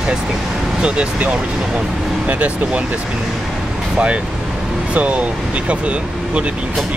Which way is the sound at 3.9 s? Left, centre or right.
Right.